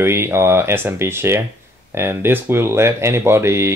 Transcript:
Or SMB share, and this will let anybody